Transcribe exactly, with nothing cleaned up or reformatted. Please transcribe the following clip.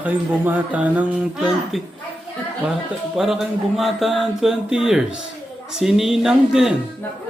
Kayong bumata ng twenty. Para, para kayong bumata ng twenty years. Si Ninang din.